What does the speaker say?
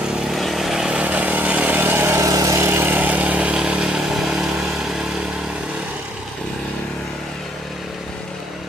(no speech)